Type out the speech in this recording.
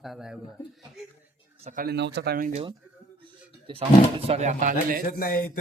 सकाळी 9चा टायमिंग देऊन ते साऊंड सर्व्हिसवाले आता आलेले आहेत. नाही.